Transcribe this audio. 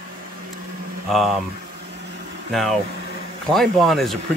Now, Kleinbahn is a pretty